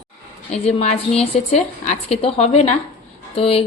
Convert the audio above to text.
এই যে মাছ নিয়ে এসেছে, আজকে তো হবে না, তো।